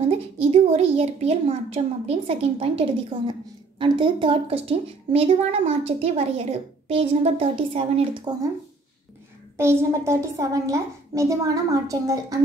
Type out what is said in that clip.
வந்து இது ஒரு இயற்பியல் மாற்றம் அப்படின்னு செகண்ட் பாயிண்ட் எழுதிக்கோங்க. அடுத்தது தேர்ட் கொஸ்டின், மெதுவான மாற்றத்தை வரையறு. பேஜ் நம்பர் 37 எடுத்துக்கோங்க. பேஜ் நம்பர் 37 மெதுவான மாற்றங்கள்.